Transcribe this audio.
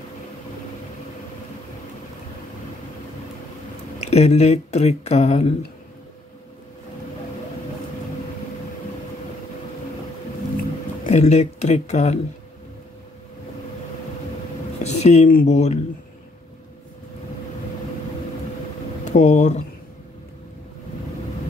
Electrical symbol for.